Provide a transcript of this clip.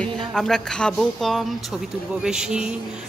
আমরা খাবো কম, ছবি তুলবো বেশি।